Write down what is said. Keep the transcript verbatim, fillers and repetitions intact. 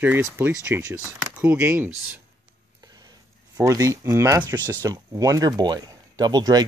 Mysterious Police Chases. Cool games. For the Master System, Wonder Boy, Double Dragon.